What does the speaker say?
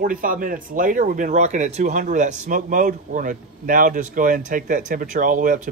45 minutes later, we've been rocking at 200 that smoke mode. We're going to now just go ahead and take that temperature all the way up to